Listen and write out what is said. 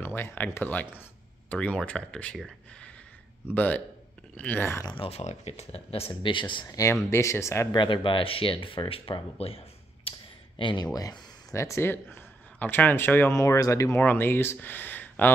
Away. I can put like 3 more tractors here. But nah, I don't know if I'll ever get to that. That's ambitious. Ambitious. I'd rather buy a shed first, probably. Anyway, that's it. I'll try and show y'all more as I do more on these.